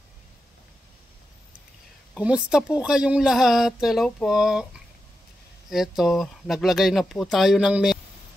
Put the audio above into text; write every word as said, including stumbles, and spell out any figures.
Kumusta po kayong lahat? Hello po. Eto, naglagay na po tayo ng